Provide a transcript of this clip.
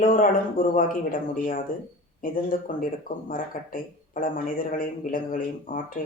எல்லோராலும் குருவாகி விட முடியாது. மிதந்து கொண்டிருக்கும் மரக்கட்டை பல மனிதர்களையும் விலங்குகளையும் ஆற்றை.